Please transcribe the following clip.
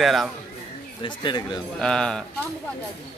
Rest எடுக்கிறோம்.